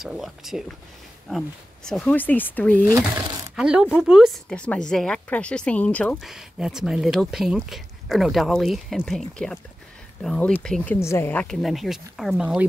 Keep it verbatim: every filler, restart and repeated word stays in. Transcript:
Look too. Um, so who's these three? Hello, boo-boos. That's my Zach, Precious Angel. That's my little Pink, or no, Dolly and Pink, yep. Dolly, Pink, and Zach. And then here's our Molly.